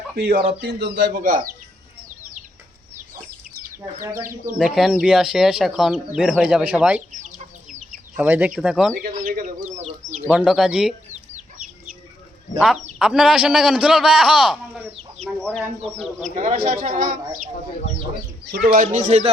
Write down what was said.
ওরা তিনজন যাইবো গা। দেখেন বিয়া শেষ, এখন বের হয়ে যাবে সবাই। সবাই দেখতে থাকুন। বন্ড কাজী, আপনারা আসেন না কেন? দুলাল ভাই আহ। ছোট ভাই নিচে।